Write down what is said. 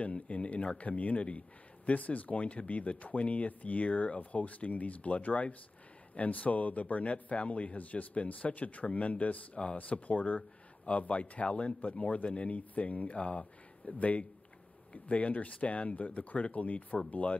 In our community. This is going to be the 20th year of hosting these blood drives. And so the Barnett family has just been such a tremendous supporter of Vitalant, but more than anything, they understand the critical need for blood.